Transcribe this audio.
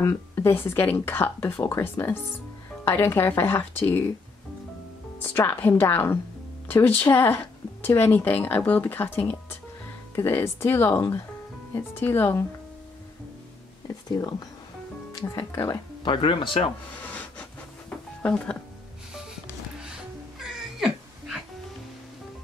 This is getting cut before Christmas. I don't care if I have to strap him down to a chair, to anything. I will be cutting it because it is too long. It's too long. It's too long. Okay, go away. But I grew it myself. Well done.